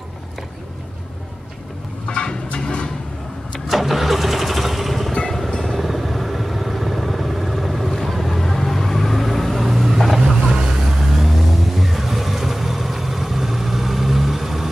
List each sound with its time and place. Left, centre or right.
2.0 s a sound: left
3.6 s vehicle: centre
9.9 s boat: centre
10.2 s vehicle: centre
11.2 s vehicle: centre